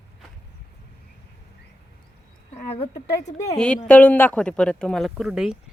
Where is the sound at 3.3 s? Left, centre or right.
Centre.